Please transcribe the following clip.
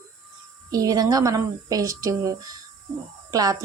ఈ విధంగా మనం పేస్ట్ క్లాత్.